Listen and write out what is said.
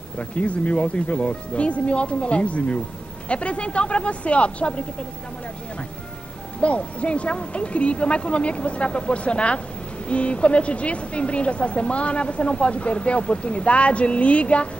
Para 15 mil auto-envelopes. 15 mil auto-envelopes. 15 mil. É presentão pra você, ó. Deixa eu abrir aqui pra você dar uma olhadinha mais. Bom, gente, é incrível, é uma economia que você vai proporcionar. E como eu te disse, tem brinde essa semana, você não pode perder a oportunidade, liga.